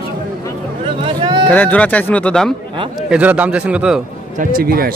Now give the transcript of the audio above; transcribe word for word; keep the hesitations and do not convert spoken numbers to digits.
তাহলে জোড়া চাইছেন কত দাম? এ জোড়ার দাম চাইছেন কত? চাচ্ছি বিরাশি।